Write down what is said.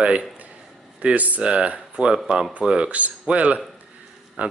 This fuel pump works well, and